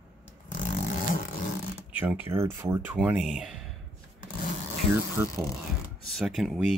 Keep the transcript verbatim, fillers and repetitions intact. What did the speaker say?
Junkyard four twenty. Pure purple. Second week.